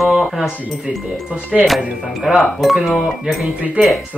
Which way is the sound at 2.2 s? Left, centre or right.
Centre.